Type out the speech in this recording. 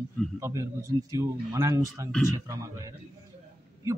तपाईँहरूको जुन त्यो मनाङ मुस्ताङको क्षेत्रमा गएर यो।